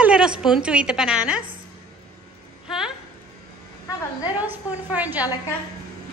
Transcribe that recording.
A little spoon to eat the bananas? Huh? Have a little spoon for Angelica.